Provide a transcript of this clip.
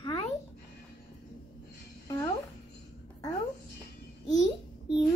I O O E U.